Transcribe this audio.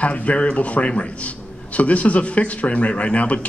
Have variable frame rates. So this is a fixed frame rate right now, but